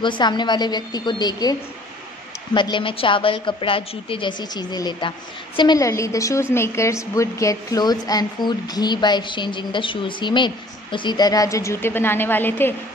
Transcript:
वो सामने वाले व्यक्ति को दे के बदले में चावल, कपड़ा, जूते जैसी चीज़ें लेता। Similarly, the shoes makers would get clothes and food, ghee by exchanging the shoes he made. उसी तरह जो जूते बनाने वाले थे।